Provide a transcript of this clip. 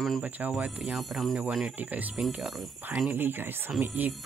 बचा हुआ है। तो यहाँ पर हमने 180 का स्पिन किया और फाइनली गाइस हमें एक